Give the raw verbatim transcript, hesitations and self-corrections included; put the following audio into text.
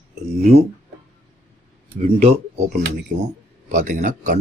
New window open பண்ணிக்குவோம். பார்த்தீங்கன்னா.